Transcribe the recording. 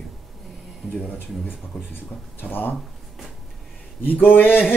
네. 문제 내가 지금 여기서 바꿀 수 있을까? 자, 봐. 이거의.